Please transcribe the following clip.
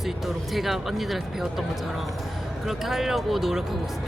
수 있도록 제가 언니들한테 배웠던 것처럼 그렇게 하려고 노력하고 있습니다.